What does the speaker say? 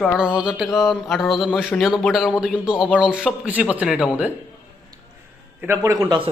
18,000 টাকা, 18,999 টাকার মধ্যে কিন্তু ওভারঅল সব কিছুই পাচ্ছেন এটার মধ্যে। এটার পরে কোনটা আছে?